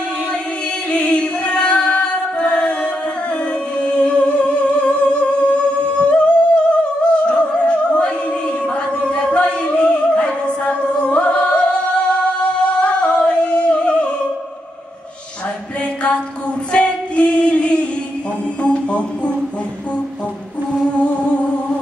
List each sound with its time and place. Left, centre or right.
0.9 s music: left
12.8 s singing: left
16.7 s singing: left
18.6 s music: left